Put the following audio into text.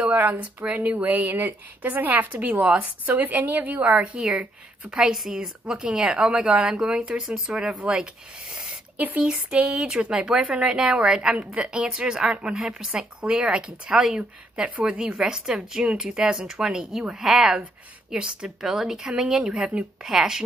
Go out on this brand new way, and it doesn't have to be lost. So if any of you are here for Pisces looking at, oh my god, I'm going through some sort of like iffy stage with my boyfriend right now where the answers aren't 100% clear, I can tell you that for the rest of June 2020, you have your stability coming in, you have new passion.